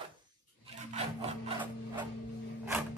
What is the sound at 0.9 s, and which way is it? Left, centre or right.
Wood, right.